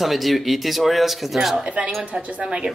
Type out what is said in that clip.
Tell me, do you eat these Oreos? Because no, if anyone touches them, I get